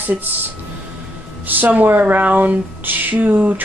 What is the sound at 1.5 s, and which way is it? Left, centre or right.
Speech, right.